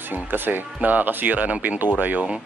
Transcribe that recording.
Kasi nakakasira ng pintura yung